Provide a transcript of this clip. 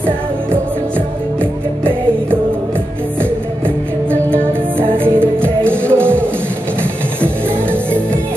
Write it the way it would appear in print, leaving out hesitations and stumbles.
싸우고 상처는 깊게 베이고 가슴에 박혔던 너의 사진을 태우고.